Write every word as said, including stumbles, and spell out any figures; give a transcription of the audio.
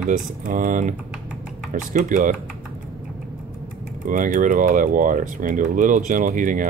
This on our scoopula. We want to get rid of all that water, so we're going to do a little gentle heating.